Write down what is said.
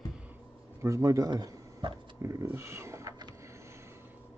Where's my die? Here it is.